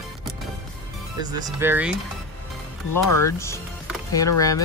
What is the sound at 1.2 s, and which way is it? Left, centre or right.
Speech, centre.